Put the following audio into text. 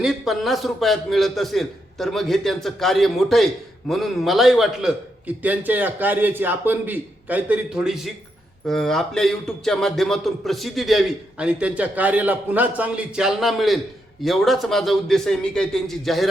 गणित 50 रुपयात मिळत असेल तर मग हे त्यांचं कार्य मोठं आहे. म्हणून मलाही वाटलं की त्यांच्या या कार्याची आपण बी काहीतरी थोडीशी आपल्या यूट्यूबच्या माध्यमातून प्रसिद्धी द्यावी आणि त्यांच्या कार्याला पुन्हा चांगली चालना मिळेल, एवढाच माझा उद्देश आहे. मी काही त्यांची जाहिरात.